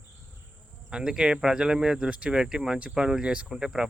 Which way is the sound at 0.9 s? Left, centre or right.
Centre.